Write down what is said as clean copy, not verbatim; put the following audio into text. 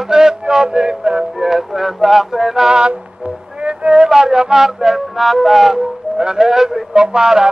De Piolín empieces a cenar, si llevaría Mar del Plata en el grito para.